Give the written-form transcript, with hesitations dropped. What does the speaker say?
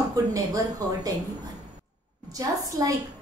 Could never hurt anyone. Just like